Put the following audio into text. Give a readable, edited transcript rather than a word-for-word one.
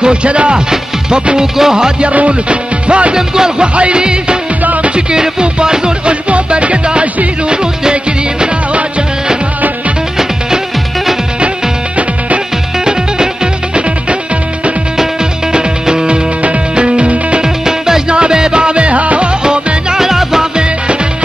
کوچرا پپو کو هادی رون فاطم گل خو حیری دام چکر بو بارزون اجبو برکتا شیر و رون دکری ملاوا جما. بجنابه بابه ها او من عرفامه.